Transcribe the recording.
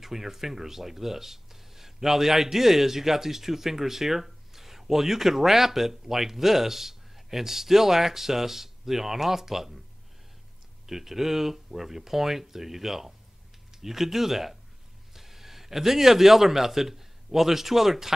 Between your fingers like this. Now the idea is you got these two fingers here. Well, you could wrap it like this and still access the on-off button. Do-do-do, wherever you point, there you go. You could do that. And then you have the other method. Well, there's two other types.